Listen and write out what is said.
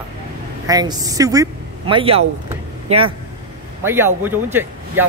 Hàng siêu VIP, máy dầu nha. Máy dầu của chú anh chị. Dòng.